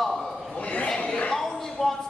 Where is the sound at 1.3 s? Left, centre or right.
Centre.